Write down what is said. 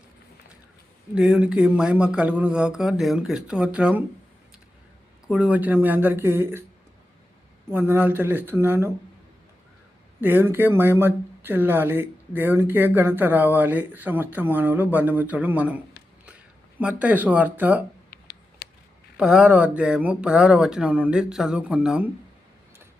దేవునికి మహిమ కలుగును గాక. దేవునికి స్తోత్రం. కూడి వచ్చిన మీ అందరికీ వందనాలు చెల్లిస్తున్నాను. దేవునికే మహిమ చెల్లాలి, దేవునికే ఘనత రావాలి. సమస్త మానవులు, బంధుమిత్రులు మనం. మత్తయి సువార్త 16వ అధ్యాయము 16వ వచనం నుండి చదువుకుందాం.